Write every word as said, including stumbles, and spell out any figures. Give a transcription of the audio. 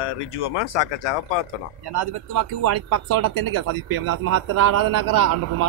ඍජුවම සාකච්ඡාවක් පවත්වනවා. ජනාධිපතිතුමා කිව්වා අනිත් පක්ෂ වලටත් එන්න කියලා. සජිත් ප්‍රේමදාස මහත්තයා ආරාධනා කරා, අනුර කුමාර.